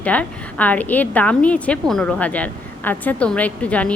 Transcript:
আর এর দাম নিয়েছে 15,000। আচ্ছা, তোমরা একটু জানিও।